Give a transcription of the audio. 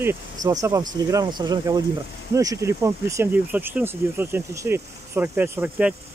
С WhatsApp, с Telegram, Стороженко Владимир. Ну, еще телефон +7 914 974 45 45.